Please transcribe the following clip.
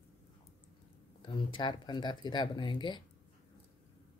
तो हम 4 फंदा सीधा बनाएंगे।